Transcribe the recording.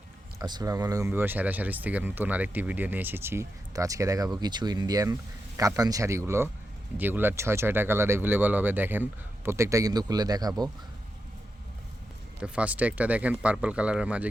আসসালামু আলাইকুম ভিউয়ার, সেরা শাড়িজ থেকে নতুন আরেকটি ভিডিও নিয়ে এসেছি। তো আজকে দেখাবো কিছু ইন্ডিয়ান কাতান শাড়িগুলো, যেগুলোর 6-6টা কালার অ্যাভেলেবল হবে। দেখেন প্রত্যেকটা কিন্তু খুলে দেখাবো। তো ফার্স্টে একটা দেখেন পার্পল কালারের মাঝে।